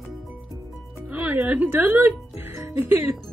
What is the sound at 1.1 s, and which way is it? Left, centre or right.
A woman's voice, right.